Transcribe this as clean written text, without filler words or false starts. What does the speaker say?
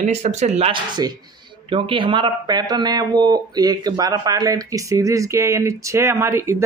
यानी सबसे लास्ट से, क्योंकि हमारा पैटर्न है वो एक 12 पायलट की सीरीज के है, यानी 6 हमारी इधर।